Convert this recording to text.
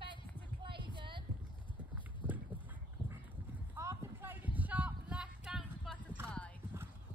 Fence to Claydon. After Claydon, sharp left down to Butterfly.